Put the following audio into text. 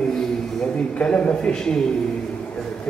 هذه كلام ما فيهش.